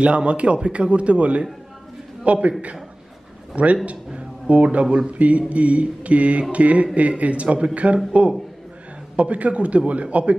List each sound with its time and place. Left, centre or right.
0.0 s speech: right
3.7 s speech: right
9.1 s speech: right